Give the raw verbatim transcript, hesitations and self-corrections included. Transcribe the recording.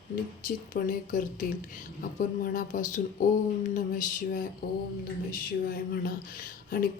निश्चितपणे करतील. आपण मनापासून ओम नमः शिवाय, ओम नमः शिवाय म्हणा आणि.